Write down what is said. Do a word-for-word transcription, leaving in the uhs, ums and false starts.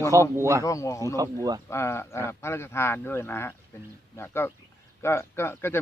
คอกวัว มีคอกวัวของ มีคอกวัว อ่าอ่าพระราชทานด้วยนะฮะเป็นนะก็ ก็ก็ก็จะ